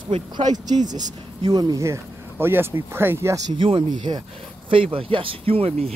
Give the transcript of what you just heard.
With Christ Jesus, you and me here. Oh yes, we pray. Yes, you and me here. Favor, yes, you and me.